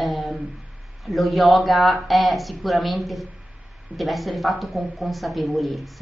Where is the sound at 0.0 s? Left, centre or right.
Centre.